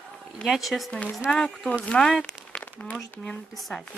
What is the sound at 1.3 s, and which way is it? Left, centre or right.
Speech, centre.